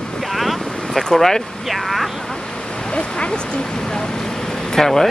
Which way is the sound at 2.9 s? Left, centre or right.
Left.